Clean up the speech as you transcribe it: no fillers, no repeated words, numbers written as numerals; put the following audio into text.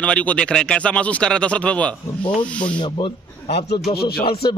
जनवरी को देख रहे हैं, कैसा महसूस कर रहे हैं दशरथ बाबा? बहुत बढ़िया, बहुत। आप तो 10 साल से।